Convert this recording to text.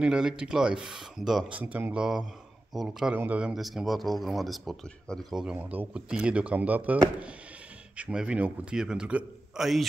La Electric Life. Da, suntem la o lucrare unde avem de schimbat o grămadă de spoturi, adică o grămadă, o cutie deocamdată și mai vine o cutie pentru că aici.